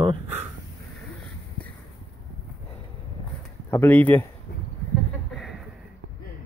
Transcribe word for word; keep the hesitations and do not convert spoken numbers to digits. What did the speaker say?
I believe you.